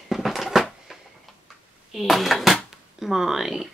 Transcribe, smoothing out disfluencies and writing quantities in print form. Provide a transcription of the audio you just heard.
In my